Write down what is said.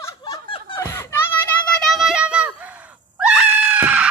Napa, napa, napa, napa.